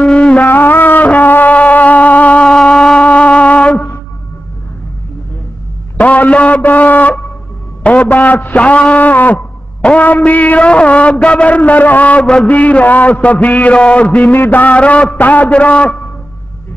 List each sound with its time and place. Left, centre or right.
0.0 s music: centre
0.5 s music: left
5.9 s a sound: left
7.8 s a man's voice: left